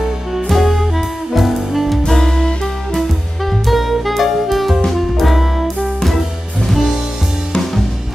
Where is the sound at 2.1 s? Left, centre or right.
Centre.